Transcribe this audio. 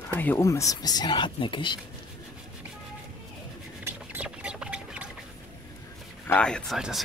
Ah, hier oben ist es ein bisschen hartnäckig. Ah, jetzt sollte es